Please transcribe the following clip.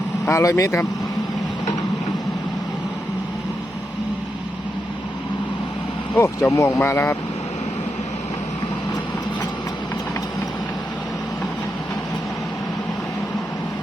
500 เมตรครับ โอ้เจ้าม่วงมาแล้วครับ